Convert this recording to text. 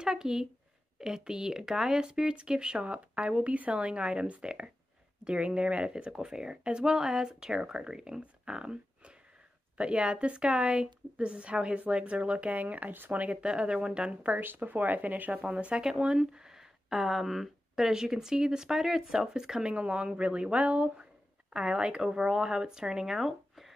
Kentucky, at the Gaia Spirits Gift Shop, I will be selling items there during their metaphysical fair, as well as tarot card readings. But yeah, this guy, this is how his legs are looking. I just want to get the other one done first before I finish up on the second one. But as you can see, the spider itself is coming along really well. I like overall how it's turning out.